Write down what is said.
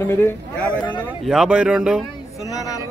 8 52.